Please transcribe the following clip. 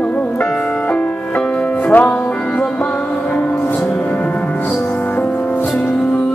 From the mountains to